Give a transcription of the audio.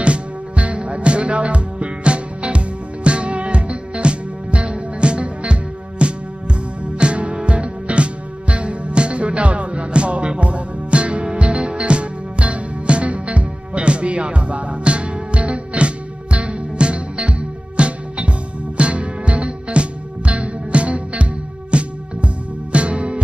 All right, two notes. Two notes on the hold it. Put a B on the bottom.